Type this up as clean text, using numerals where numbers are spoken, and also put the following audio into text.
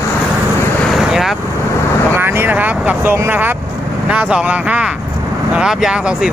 นี่ครับ ประมาณนี้นะครับกับทรงนะครับ หน้า 2 หลัง 5 นะครับ ยาง24